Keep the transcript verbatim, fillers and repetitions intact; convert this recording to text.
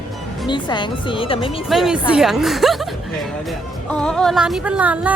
มีแสงสีแต่ไม่มี ไม่มีเสียง เพลงแล้วเนี่ย อ๋อเออร้านนี้เป็นร้านแรก